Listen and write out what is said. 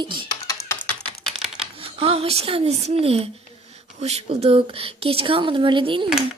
Aa, hoş geldin Simli. Hoş bulduk. Geç kalmadım öyle değil mi?